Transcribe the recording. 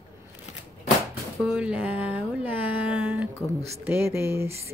Hola, hola, con ustedes.